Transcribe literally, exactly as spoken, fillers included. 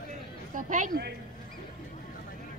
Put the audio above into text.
Go, Peyton.